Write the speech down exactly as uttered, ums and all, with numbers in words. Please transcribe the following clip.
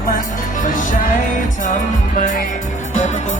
มันมาใช้ทำไมแต่มันต้อง